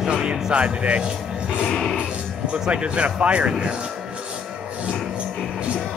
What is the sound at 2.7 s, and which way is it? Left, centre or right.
Speech, right.